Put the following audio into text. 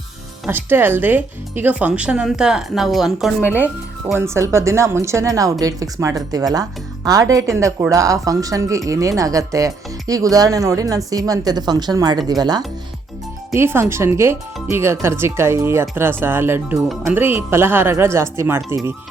ಅಷ್ಟೇ ಅಲ್ಲದೆ ಈಗ ಫಂಕ್ಷನ್ ಅಂತ ನಾವು ಅಂದ್ಕೊಂಡ್ಮೇಲೆ ಒಂದು ಸ್ವಲ್ಪ ದಿನ ಮುಂಚೆನೇ ನಾವು ಡೇಟ್ ಫಿಕ್ಸ್ ಮಾಡಿರ್ತೀವಲ್ಲ, ಆ ಡೇಟಿಂದ ಕೂಡ ಆ ಫಂಕ್ಷನ್ಗೆ ಏನೇನು ಆಗತ್ತೆ. ಈಗ ಉದಾಹರಣೆ ನೋಡಿ, ನಾನು ಸೀಮಂತದ ಫಂಕ್ಷನ್ ಮಾಡಿದ್ದೀವಲ್ಲ, ಈ ಫಂಕ್ಷನ್ಗೆ ಈಗ ಕರ್ಜಿಕಾಯಿ, ಅತ್ರಸ, ಲಡ್ಡು ಅಂದರೆ ಈ ಫಲಹಾರಗಳು ಜಾಸ್ತಿ ಮಾಡ್ತೀವಿ.